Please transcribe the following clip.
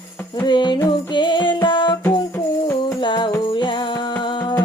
रेणुकेला कुंकू लावूया.